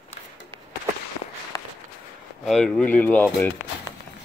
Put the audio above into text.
I really love it.